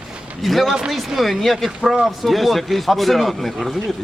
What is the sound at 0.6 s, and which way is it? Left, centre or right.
Speech, centre.